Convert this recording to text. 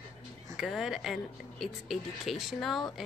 Good and it's educational.